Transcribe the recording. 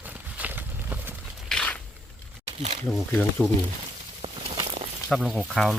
ละโงกเหลืองจูมนี่ ซ้ำละโงกขาว